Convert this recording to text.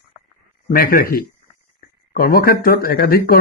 মেষ ৰাশি, কৰ্মক্ষেত্ৰত একাধিক।